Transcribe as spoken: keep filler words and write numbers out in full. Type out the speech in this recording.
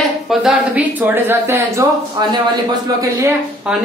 पदार्थ भी छोड़े जाते हैं जो आने वाली फसलों के लिए हानि।